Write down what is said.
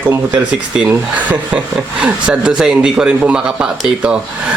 Hotel 16. Sad to say, hindi ko rin po makapa ito.